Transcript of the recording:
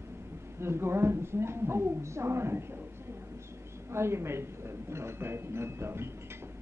Just go right and sit down. Oh, sorry, Kilton. I'm so sorry. Oh, you made it celebration of them.